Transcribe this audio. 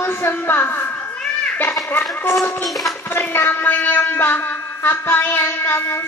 Sembah, dan aku tidak pernah menyembah apa yang kamu.